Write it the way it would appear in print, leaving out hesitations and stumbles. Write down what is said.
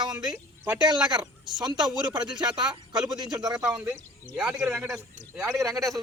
ఉంది. పటేల్ నగర్ సొంత ఊరు ప్రజల చేత కలుపు దించడం జరుగుతూ ఉంది. యాదగిరి వెంకటేశ్వర.